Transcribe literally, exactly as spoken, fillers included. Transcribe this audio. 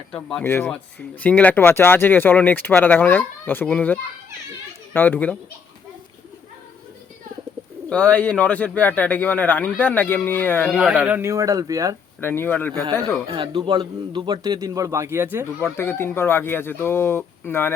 একটা বাচ্চাও আছে সিঙ্গেল। সিঙ্গেল একটা বাচ্চা আছে, ঠিক আছে। চলো নেক্সট পায়রা দেখানো যাক দর্শক বন্ধুদের। না, ঢুকে দাও। তো দাদা, এই যে নরেশের পেয়ারটা, এটা কি মানে রানিং পেয়ার নাকি এমনি নিউ অ্যাডাল্ট? এটা new adult pair. এটা new adult pair, তাই তো? হ্যাঁ, দুপর দুপর থেকে তিন পর বাকি আছে। দুপর থেকে তিন পর বাকি আছে। তো মানে।